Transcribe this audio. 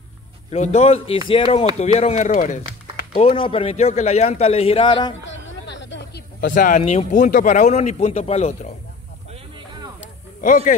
Los dos hicieron o tuvieron errores. Uno permitió que la llanta le girara. O sea, ni un punto para uno ni punto para el otro. Ok.